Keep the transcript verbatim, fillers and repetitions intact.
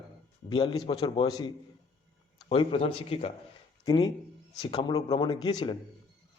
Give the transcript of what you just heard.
বিয়াল্লিশ বছর বয়সী ওই প্রধান শিক্ষিকা, তিনি শিক্ষামূলক ভ্রমণে গিয়েছিলেন।